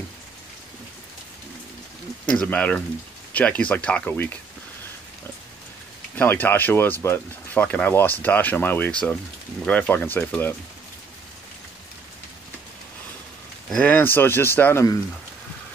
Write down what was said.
Doesn't matter. Jackie's like Taco Week. Kind of like Tasha was, but fucking I lost to Tasha my week, so what can I fucking say for that? And so it's just down to